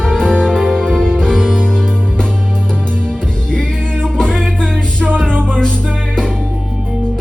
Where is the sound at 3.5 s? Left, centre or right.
Left.